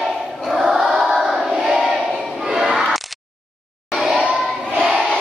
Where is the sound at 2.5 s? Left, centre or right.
Centre.